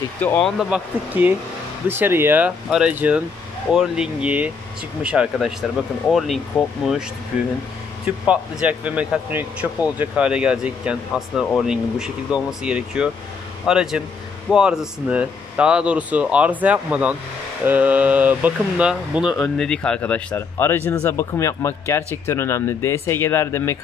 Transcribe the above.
O anda baktık ki dışarıya aracın O-ring'i çıkmış arkadaşlar. Bakın O-ring kopmuş tüpün. Tüp patlayacak ve mekatronik çöp olacak hale gelecekken aslında O-ring'in bu şekilde olması gerekiyor. Aracın bu arızasını, daha doğrusu arıza yapmadan bakımla bunu önledik arkadaşlar. Aracınıza bakım yapmak gerçekten önemli. DSG'lerde.